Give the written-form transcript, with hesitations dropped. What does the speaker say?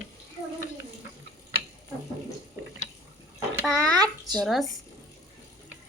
5. સરસ.